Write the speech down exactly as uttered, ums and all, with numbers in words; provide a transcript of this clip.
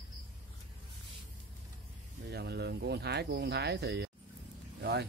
Bây giờ mình lường của con Thái, của con Thái thì rồi.